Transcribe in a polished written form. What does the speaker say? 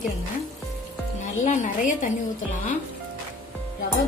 நல்லா நிறைய தண்ணி ஊற்றலாம். ரவை.